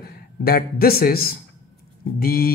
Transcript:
that this is the